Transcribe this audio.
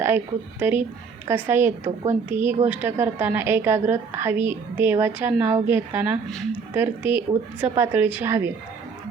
ऐकू तरी कसा येतो? कोणतीही गोष्ट करताना एकाग्रता हवी. देवाचे नाव घेताना तर ती उच्च पातळीची हवी.